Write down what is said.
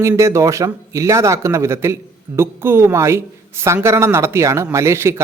ദോഷം ഇല്ലാതാക്കുന്ന വിധത്തിൽ ഡുക്കുവുമായി സങ്കരണം നടത്തിയാണ് മലേഷ്യക്കാർ.